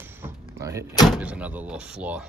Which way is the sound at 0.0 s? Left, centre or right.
Centre.